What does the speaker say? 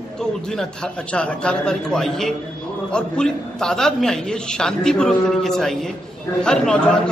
तो उस दिन अच्छा 18 तारीख को आइए और पूरी तादाद में आइए, शांतिपूर्वक तरीके से आइए। हर नौजवान का।